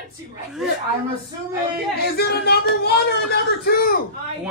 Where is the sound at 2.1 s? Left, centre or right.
Left.